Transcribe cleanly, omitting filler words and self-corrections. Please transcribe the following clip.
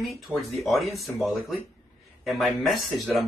Me towards the audience symbolically, and my message that I'm